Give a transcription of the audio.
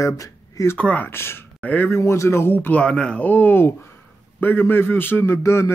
His crotch. Everyone's in a hoopla now. Oh, Baker Mayfield shouldn't have done that.